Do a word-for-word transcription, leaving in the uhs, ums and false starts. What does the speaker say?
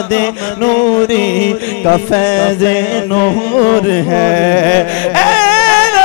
नूरी का फैज़ नूर है।